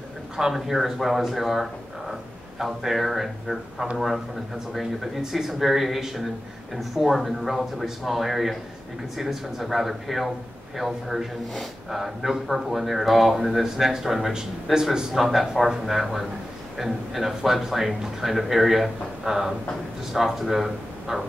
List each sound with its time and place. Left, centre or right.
0.4 s a man's voice: centre